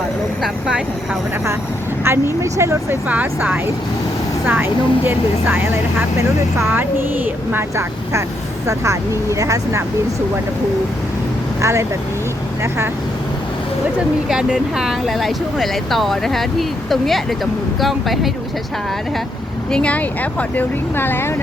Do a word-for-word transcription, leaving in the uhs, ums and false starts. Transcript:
ลงตามป้ายของเขานะคะ อันนี้ไม่ใช่รถไฟฟ้าสาย สายนมเย็นหรือสายอะไรนะคะ เป็นรถไฟฟ้าที่มาจากสสถานีนะคะ สนามบินสุวรรณภูมิ อะไรแบบนี้นะคะ ก็จะมีการเดินทางหลาย ๆ ช่วงหลาย ๆ ต่อนะคะ ที่ตรงเนี้ยเดี๋ยวจะหมุนกล้องไปให้ดูช้า ๆ นะคะ ยังไง Airport Rail Link มาแล้วนะ.